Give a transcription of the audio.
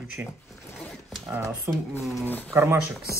Ключи. Кармашек.